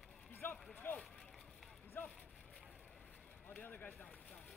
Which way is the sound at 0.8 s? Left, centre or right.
Left.